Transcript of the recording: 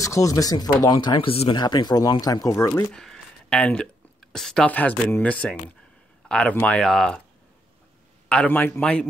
Clothes missing for a long time because this has been happening for a long time covertly, and stuff has been missing out of my